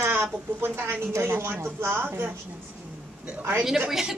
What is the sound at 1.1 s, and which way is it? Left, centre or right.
A woman's voice, right.